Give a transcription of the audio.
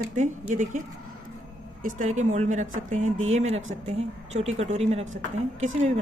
सकते हैं। ये देखिए, इस तरह के मोल्ड में रख सकते हैं, दिए में रख सकते हैं, छोटी कटोरी में रख सकते हैं, किसी में भी।